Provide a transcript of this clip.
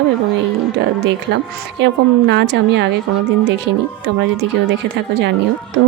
এবং এইটা দেখলাম। এরকম নাচ আমি আগে কোনো দিন দেখিনি, তোমরা যদি কেউ দেখে থাকো জানিও। তো।